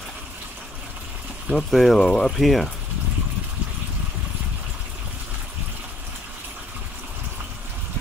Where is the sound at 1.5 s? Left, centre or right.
Centre.